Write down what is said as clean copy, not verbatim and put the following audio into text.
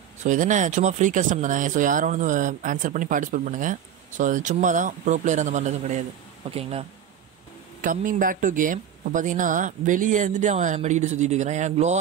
So இது என்ன சும்மா ஃப்ரீ கஸ்டம் தானே. ஸோ யாரும் வந்து ஆன்சர் பண்ணி பார்ட்டிசிபேட் பண்ணுங்கள். ஸோ அது சும்மா தான், ப்ரோ பிளேயர் அந்த மாதிரி எதுவும் கிடையாது, ஓகேங்களா? Coming back to game. இப்போ பார்த்தீங்கன்னா வெளியே இருந்துட்டு அவன் மெடிக்கிட்டு சுற்றிட்டு இருக்கிறான். ஏன் க்ளோ.